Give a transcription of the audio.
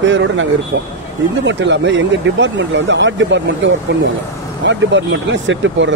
பேரோடு நாங்கள் இருப்போம். இது மட்டும் இல்லாமல் எங்கள் டிபார்ட்மெண்ட்டில் வந்து ஆர்ட் டிபார்ட்மெண்ட்டில் ஒர்க் பண்ணுவாங்க. ஆர்ட் டிபார்ட்மெண்ட்டில் செட்டு போடுறது.